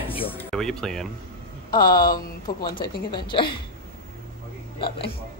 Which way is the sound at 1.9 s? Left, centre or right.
Left.